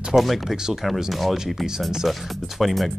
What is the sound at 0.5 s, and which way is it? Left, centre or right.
Speech, centre.